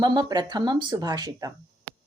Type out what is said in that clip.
मम प्रथमं सुभाषितम्.